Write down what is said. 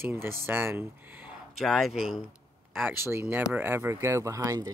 The sun, driving, actually never ever go behind the